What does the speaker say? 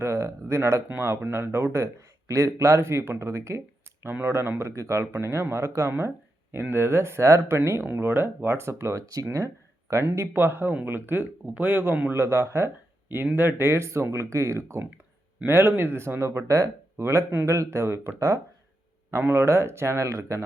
இது நடக்குமா அப்படின்னாலும் டவுட்டு கிளாரிஃபை பண்ணுறதுக்கு நம்மளோட நம்பருக்கு கால் பண்ணுங்கள். மறக்காமல் இந்த இதை ஷேர் பண்ணி உங்களோட வாட்ஸ்அப்பில் வச்சுக்கங்க. கண்டிப்பாக உங்களுக்கு உபயோகம் உள்ளதாக இந்த டேட்ஸ் உங்களுக்கு இருக்கும். மேலும் இது சம்மந்தப்பட்ட விளக்கங்கள் தேவைப்பட்டால் நம்மளோட சேனல் இருக்க.